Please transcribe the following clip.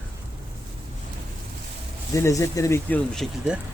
Size lezzetleri bekliyoruz bu şekilde.